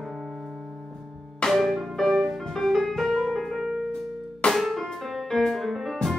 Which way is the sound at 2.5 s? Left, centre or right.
Centre.